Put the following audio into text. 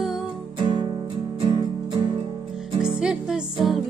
'Cause it was always.